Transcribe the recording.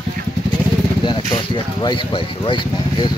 And then, of course, you got the rice place, the rice mill. Here's